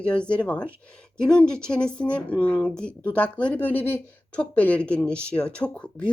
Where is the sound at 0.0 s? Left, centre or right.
Centre.